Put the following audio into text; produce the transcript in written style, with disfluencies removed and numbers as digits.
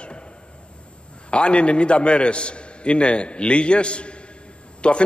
Αν οι 90 μέρες είναι λίγες, το αφήνω.